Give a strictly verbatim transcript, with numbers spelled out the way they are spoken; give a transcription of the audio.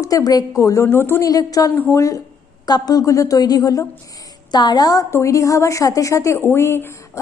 Break করলো, নতুন electron whole কাপলগুলো তৈরি হলো। তারা তৈরি হওয়ার সাথে সাথে ওই।